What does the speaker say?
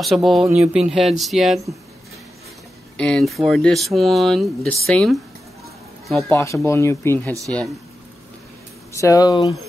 Possible new pinheads yet. And for this one, the same, no possible new pinheads yet. So